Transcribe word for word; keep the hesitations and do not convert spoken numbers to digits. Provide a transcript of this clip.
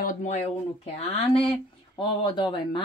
Od moje unuke Ane, ovo od ove.